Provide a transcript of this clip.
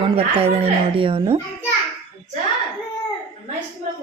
ಬರ್ತಾ ಇದ್ದಾನೆ ನೋಡಿ ಅವನು.